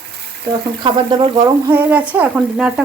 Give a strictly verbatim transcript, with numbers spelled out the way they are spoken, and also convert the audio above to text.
তো এখন খাবার দাবার গরম হয়ে গেছে, এখন ডিনারটা।